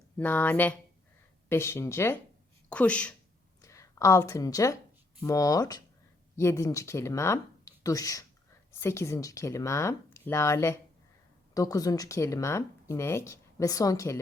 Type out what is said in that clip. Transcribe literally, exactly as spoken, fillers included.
Nane. Beşinci kuş. Altıncı mor. Yedinci kelimem duş. Sekizinci kelimem lale. Dokuzuncu kelimem inek ve son kelimem.